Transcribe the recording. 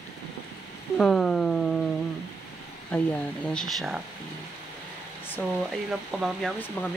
Ayan si Shopee. So, ayun lang po mga miyami sa mga.